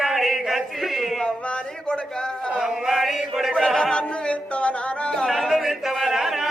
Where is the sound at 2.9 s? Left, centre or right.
Centre.